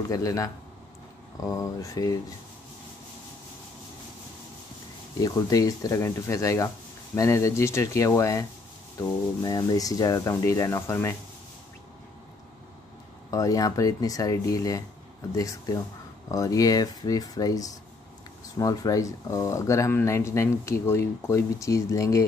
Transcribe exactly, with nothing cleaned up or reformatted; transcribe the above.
कर लेना और फिर ये खुलते ही इस तरह का इंटरफेस आएगा। मैंने रजिस्टर किया हुआ है तो मैं अमेरिकी जाता हूँ deal and offer में, और यहाँ पर इतनी सारी डील है, आप देख सकते हो। और ये है free fries, small fries. और अगर हम नाइन्टी नाइन की कोई कोई भी चीज़ लेंगे।